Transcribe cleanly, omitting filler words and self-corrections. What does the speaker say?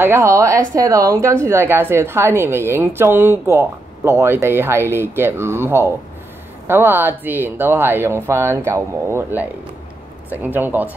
大家好，S 車黨，今次就係介紹 Tiny 微影中國內地系列嘅5號，咁啊自然都係用翻舊模嚟整中國車。